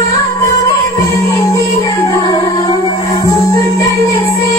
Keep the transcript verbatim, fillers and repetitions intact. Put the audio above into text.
हाथ में मेहंदी लगाओ, उपटन से।